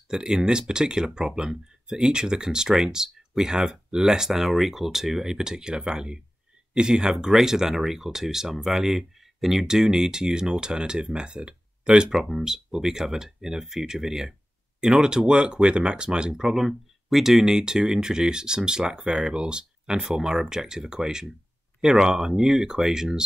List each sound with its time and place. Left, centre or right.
0.1 s speech: centre